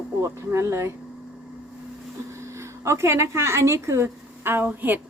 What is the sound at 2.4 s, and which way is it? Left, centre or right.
Speech, right.